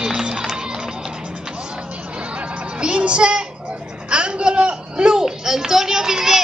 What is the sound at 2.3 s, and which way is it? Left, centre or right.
Music, right.